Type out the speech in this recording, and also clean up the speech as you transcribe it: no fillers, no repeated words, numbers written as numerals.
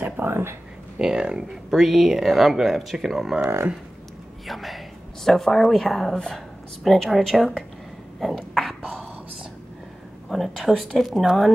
Dip on. And brie, and I'm gonna have chicken on mine. Yummy. So far we have spinach artichoke and apples on a toasted